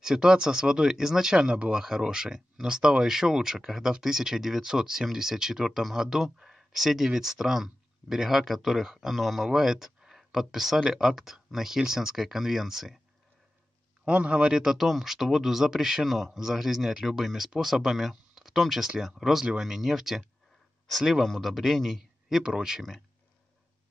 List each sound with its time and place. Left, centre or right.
0.0 s speech: centre
14.0 s a man's voice: right
14.5 s speech: centre
22.4 s speech: centre
22.8 s speech: centre